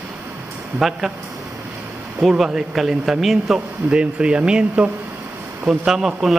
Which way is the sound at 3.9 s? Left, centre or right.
Centre.